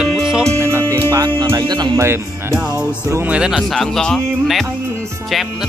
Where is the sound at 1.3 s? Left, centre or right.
Right.